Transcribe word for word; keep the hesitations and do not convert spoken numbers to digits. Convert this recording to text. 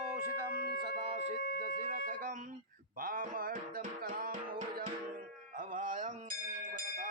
সদা সিদ্ধ শিরখগম বামহর্দম করাম্ভোজম অভয়ং।